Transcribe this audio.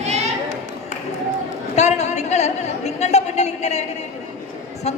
കാരണം നിങ്ങൾ നിങ്ങളുടെ മുന്നിൽ ഇങ്ങനെ.